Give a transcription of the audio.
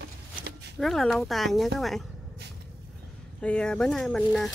Rất là lâu tàn nha các bạn. Thì bữa nay mình.